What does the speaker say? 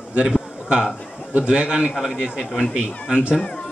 జరిపి ఒక ఉద్వేగాన్ని కలగజేసేటువంటి అంశం.